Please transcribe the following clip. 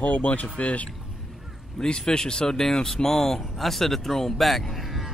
Whole bunch of fish. But these fish are so damn small, I said to throw them back.